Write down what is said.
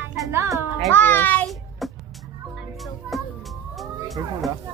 Hello. Hi, Bye. I'm so full. Careful ah.